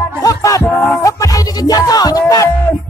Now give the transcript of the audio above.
Cepat, cepat, ayo dikejar, Cok, cepat.